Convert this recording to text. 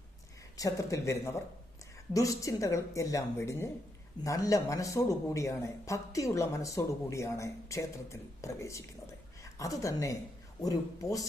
ക്ഷേത്രത്തിൽ വരുന്നവർ ദുഷ്ചിന്തകൾ എല്ലാം വെടിഞ്ഞ് നല്ല മനസ്സോടുകൂടിയാണ്, ഭക്തിയുള്ള മനസ്സോടുകൂടിയാണ് ക്ഷേത്രത്തിൽ പ്രവേശിക്കുന്നത്. അത് തന്നെ ഒരു.